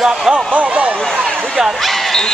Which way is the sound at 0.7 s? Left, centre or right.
Right.